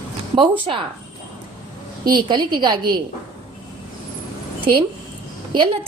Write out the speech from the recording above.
ಬಹುಶಃ ಈ ಕಲಿಕೆಗಾಗಿ ಥೀಮ್ ಎಲ್ಲ.